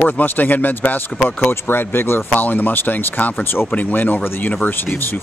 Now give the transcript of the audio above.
Fourth Mustang head men's basketball coach Brad Bigler following the Mustangs' conference opening win over the University of Sioux